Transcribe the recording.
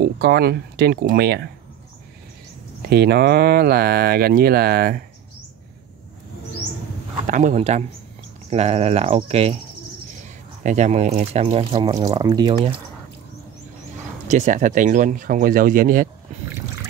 Củ con trên củ mẹ thì nó là gần như là 80% là ok. Để cho mọi người xem luôn, không mọi người bảo em điêu nhé. Chia sẻ thật tình luôn, không có giấu giếm gì hết.